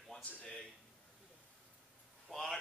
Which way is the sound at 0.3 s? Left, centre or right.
Left.